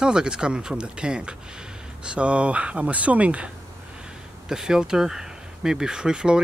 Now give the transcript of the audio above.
Sounds like it's coming from the tank. So I'm assuming the filter may be free floating.